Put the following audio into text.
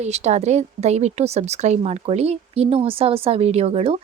ಇಷ್ಟ ಆದರೆ ದಯವಿಟ್ಟು ಸಬ್ಸ್ಕ್ರೈಬ್ ಮಾಡ್ಕೊಳ್ಳಿ. ಇನ್ನೂ ಹೊಸ ಹೊಸ ವಿಡಿಯೋಗಳು.